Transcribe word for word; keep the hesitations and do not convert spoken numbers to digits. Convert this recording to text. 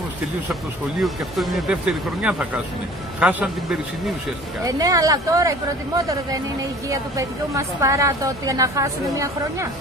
Τελείωσε από το σχολείο και αυτό είναι η δεύτερη χρονιά θα χάσουν. Χάσαν την περσινή ουσιαστικά. Ε, ναι, αλλά τώρα η προτιμότερο δεν είναι η υγεία του παιδιού μας παρά το ότι να χάσουν μια χρονιά.